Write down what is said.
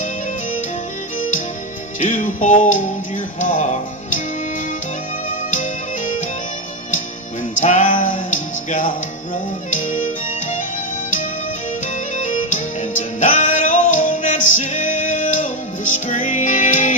To hold your heart when times got rough. And tonight on that silver screen.